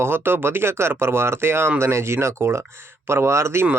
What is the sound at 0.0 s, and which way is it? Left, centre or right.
Speech, right.